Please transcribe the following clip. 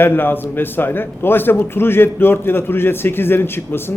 Lazım vesaire. Dolayısıyla bu TrueJet 4 ya da TrueJet 8'lerin çıkmasının